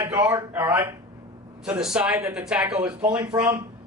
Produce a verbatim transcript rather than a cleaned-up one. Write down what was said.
Guard, all right, to the side that the tackle is pulling from.